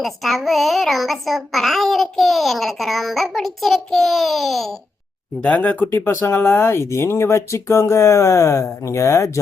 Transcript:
இந்த ஸ்டவ் ரொம்ப சூப்பரா இருக்கு. எங்களுக்கு ரொம்ப பிடிச்சிருக்கு. இந்தாங்க குட்டி பசங்களா, இதையும் நீங்க வச்சுக்கோங்க. நீங்க.